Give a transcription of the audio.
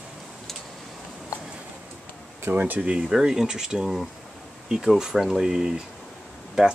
Go into the very interesting eco-friendly bath.